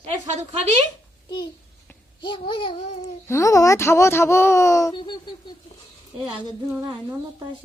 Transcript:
এই সাধু খাবি? হ্যাঁ বাবা, থাবো থাবো। এই আগের দিন ওরা আইন।